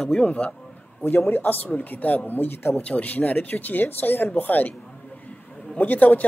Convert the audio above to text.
Ntabwo yumva, ujya muri aslul kitabu, mu gitabo cya original, aricyo kihe? Sahih al-Bukhari. Mu gitabo cya.